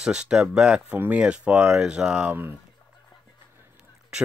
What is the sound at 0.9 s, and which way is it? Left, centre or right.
Speech, right.